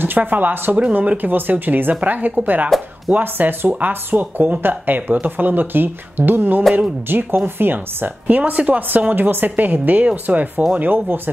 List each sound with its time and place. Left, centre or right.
0.0 s speech: right